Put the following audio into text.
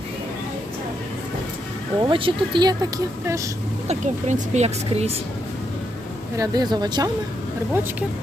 Овочі тут є такі теж. Таке, в принципі, як скрізь. Ряди з овочами, грибочки.